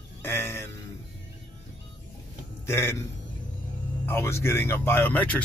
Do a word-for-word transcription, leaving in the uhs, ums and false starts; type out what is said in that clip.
And then I was getting a biometrics.